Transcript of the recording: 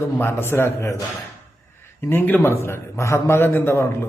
മനസ്സിലാക്കുക എഴുതാണ്. ഇനിയെങ്കിലും മനസ്സിലാക്കുക. മഹാത്മാഗാന്ധി എന്താ പറഞ്ഞിട്ടുള്ളത്?